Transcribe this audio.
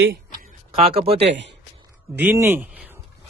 కాకపోతే దీన్ని